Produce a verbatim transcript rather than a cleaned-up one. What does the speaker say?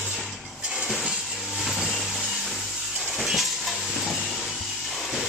(no speech)